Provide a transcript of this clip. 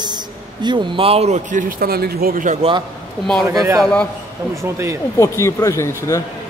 E o Mauro aqui, a gente está na Land Rover Jaguar. O Mauro vai falar Tamo junto aí. Um pouquinho pra gente, né?